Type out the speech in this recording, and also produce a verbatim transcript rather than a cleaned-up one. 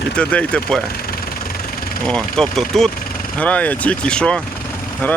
І так далі і тому подібне. О, тобто тут грає тільки що?